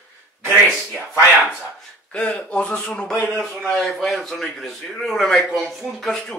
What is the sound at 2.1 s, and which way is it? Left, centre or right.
Speech, centre.